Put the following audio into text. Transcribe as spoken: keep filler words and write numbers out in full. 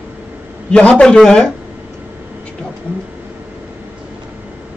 यहाँ पर जो है, स्टॉप।